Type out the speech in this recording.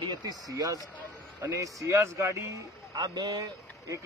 હતી સિયાઝ, અને સિયાઝ ગાડી આ બે એક.